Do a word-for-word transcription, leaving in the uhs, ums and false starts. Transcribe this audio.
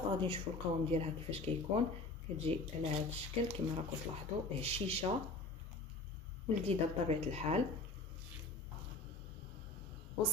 غادي نشوفوا القوام ديالها كيفاش كيكون، كتجي على هذا الشكل كما راكم تلاحظوا، هشيشه ولذيذه بطبيعة الحال.